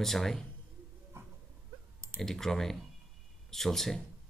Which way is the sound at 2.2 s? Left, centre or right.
Centre.